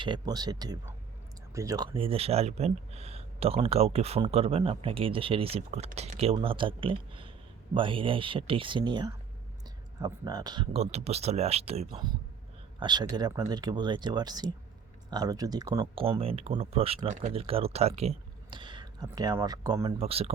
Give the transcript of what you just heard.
পৌঁছাইতে হইব। আপনি যখন এই দেশে আসবেন তখন কাউকে ফোন করবেন আপনাকে এই দেশে রিসিভ করতে। কেউ না থাকলে বাহিরে এসে ট্যাক্সি নিয়ে আপনার গন্তব্যস্থলে আসতে হইব। আশা করি আপনাদেরকে বোঝাইতে পারছি। আরও যদি কোনো কমেন্ট, কোনো প্রশ্ন আপনাদের কারো থাকে, আপনি আমার কমেন্ট বক্সে।